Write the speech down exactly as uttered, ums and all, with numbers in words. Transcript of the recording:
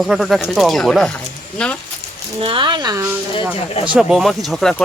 ঝগড়াটা একটা তো অঙ্গ না? না। না না। আচ্ছা, বৌমা কি ঝগড়া করে?